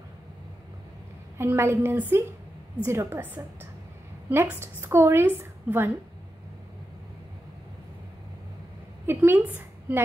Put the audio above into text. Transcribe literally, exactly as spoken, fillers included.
And malignancy zero percent. Next score is one. It means